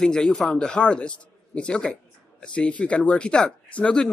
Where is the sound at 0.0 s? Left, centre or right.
Centre.